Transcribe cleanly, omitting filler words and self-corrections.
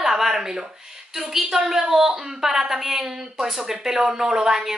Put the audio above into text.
Lavármelo. Truquitos luego para también, pues eso, que el pelo no lo dañe.